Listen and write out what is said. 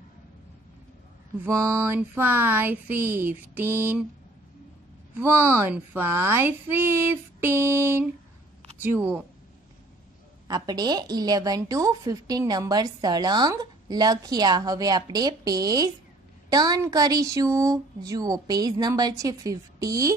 1 5 15, 1 5 15. જુઓ, આપણે 11 two 15 number સળંગ લખ્યા. હવે આપણે પેજ ટર્ન કરીશું. જુઓ, પેજ નંબર છે 50.